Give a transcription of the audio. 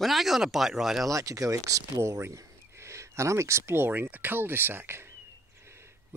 When I go on a bike ride, I like to go exploring. And I'm exploring a cul-de-sac.